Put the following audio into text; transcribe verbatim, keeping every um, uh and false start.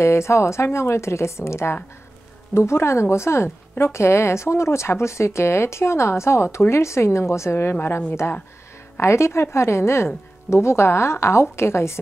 대해서 설명을 드리겠습니다. knob라는 것은 이렇게 손으로 잡을 수 있게 튀어나와서 돌릴 수 있는 것을 말합니다. 알디 팔십팔에는 knob가 아홉 개가 있습니다.